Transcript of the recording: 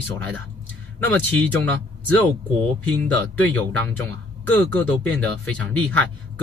所来的。那么其中呢，只有国乒的队友当中啊，个个都变得非常厉害。